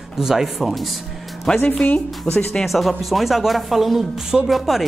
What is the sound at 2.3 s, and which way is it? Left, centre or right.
Speech, left.